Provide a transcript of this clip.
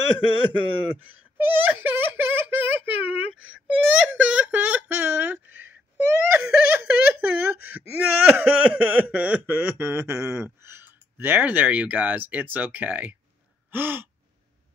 There, there, you guys. It's okay.